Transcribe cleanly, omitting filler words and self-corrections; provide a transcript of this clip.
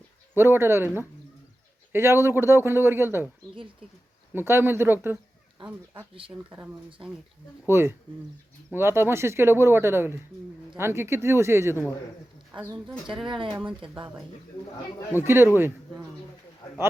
बरं वाटायला लागले ना? याच्या अगोदर कुठं दवाखान्यात वगैरे गेलता का? गेलते की. मग काय म्हणते डॉक्टर? ऑपरेशन करा म्हणून सांगितलं. होय. मग आता मसेज केलं, बरं वाटायला लागले. आणखी किती दिवस यायचे तुम्हाला? अजून दोन चार वेळा या म्हणतात बाबा हे. मग क्लिअर होईल. हं.